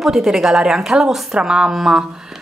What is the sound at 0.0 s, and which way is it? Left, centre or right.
A woman's voice, centre.